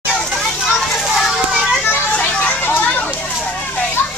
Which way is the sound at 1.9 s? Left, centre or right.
Left.